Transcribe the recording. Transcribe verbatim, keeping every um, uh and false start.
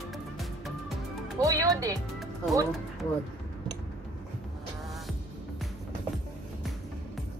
O U D. Oo, wood.